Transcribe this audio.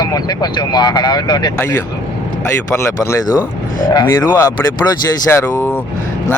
ఉంటే కొంచెం మా హడావిడిలో ఉండి అయ్యో అయ్యో, పర్లేదు పర్లేదు. మీరు అప్పుడెప్పుడో చేశారు.